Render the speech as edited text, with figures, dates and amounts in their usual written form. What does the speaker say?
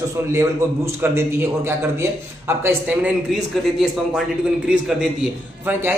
Testosterone level को boost कर देती है और क्या करती है, आपका स्टेमिना इंक्रीज कर देती है, स्पर्म क्वांटिटी को इंक्रीज कर देती है। तो क्या है,